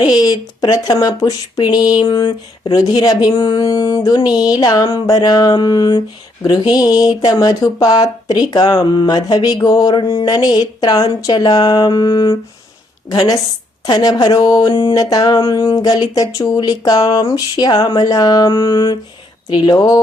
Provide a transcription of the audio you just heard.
प्रथमपुष्पिणीं रुधिरबिन्दुनीलाम्बरां गृहीतमधुपात्रिकां मधविगोर्णनेत्राञ्चलां घनस्थनभरोन्नतां गलितचूलिकां श्यामलां।